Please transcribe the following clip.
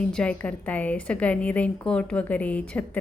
Enjoy करताय. सगळ्यांनी raincoat वगैरे, छत्री.